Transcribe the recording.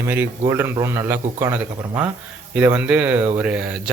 இதுமாரி golden brown நல்லா cook ஆனதுக்கப்புறமா இதை வந்து ஒரு